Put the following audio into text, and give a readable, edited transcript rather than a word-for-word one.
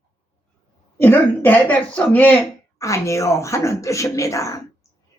이는 내 백성이 아니요 하는 뜻입니다.